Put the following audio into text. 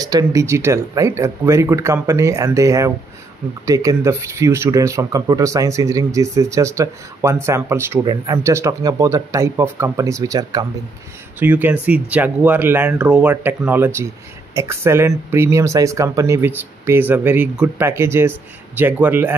Western Digital, right? A very good company, and they have taken the few students from computer science engineering. This is just one sample student. I'm just talking about the type of companies which are coming. So you can see Jaguar Land Rover Technology, excellent premium size company which pays a very good packages. Jaguar.